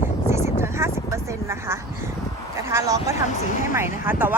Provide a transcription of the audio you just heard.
40-50%นะคะ กระทะล้อก็ทำสีให้ใหม่นะคะ แต่ว่า